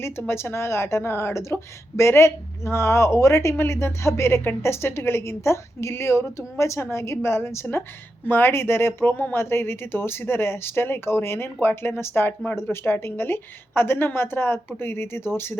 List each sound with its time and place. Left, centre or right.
0.2 s a woman's voice: left